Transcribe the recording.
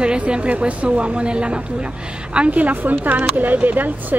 Sempre questo uomo nella natura. Anche la fontana che lei vede al